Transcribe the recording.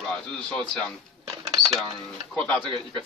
啦，就是说想扩大这个一个。